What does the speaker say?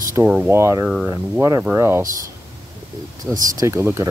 Store water and whatever else. Let's take a look at